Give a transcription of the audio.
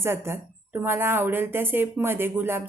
जातात. तुम्हाला आवडेल त्या शेपमध्ये गुलाब.